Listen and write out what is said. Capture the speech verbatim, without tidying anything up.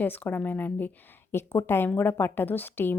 చేసుకోవడమేనండి. ఎక్కువ టైం కూడా పట్టదు స్టీమ్.